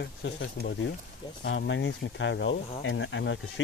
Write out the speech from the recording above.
So sorry to bother you. Yes. My name is Mikhail Rao, and I'm like a street